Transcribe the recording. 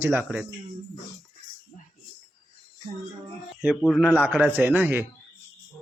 लाकडं आहेत. हे पूर्ण लाकडाचं आहे ना हे?